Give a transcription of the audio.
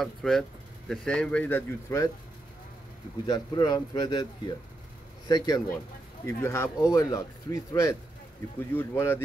Thread the same way that you thread, you could just put it on, thread it here. Second one, if you have overlock, three thread, you could use one of